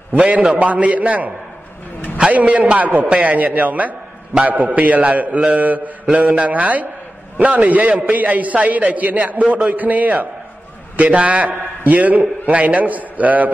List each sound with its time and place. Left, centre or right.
0.6 s a man's voice: right
2.3 s a man's voice: right